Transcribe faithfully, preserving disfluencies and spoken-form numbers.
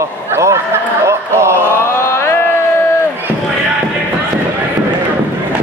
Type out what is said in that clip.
Oh, oh, oh.